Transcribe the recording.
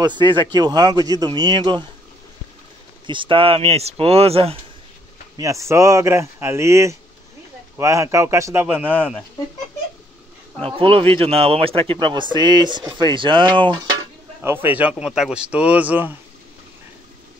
Vocês aqui o rango de domingo. Que está a minha esposa, minha sogra ali. Vai arrancar o cacho da banana. Não pula o vídeo não, vou mostrar aqui pra vocês o feijão. Olha o feijão como tá gostoso.